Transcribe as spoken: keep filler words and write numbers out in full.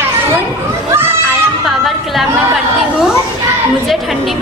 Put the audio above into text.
I am power club में पढ़ती हूँ। मुझे ठंडी।